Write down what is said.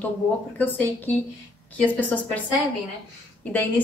Tô boa porque eu sei que as pessoas percebem, né? E daí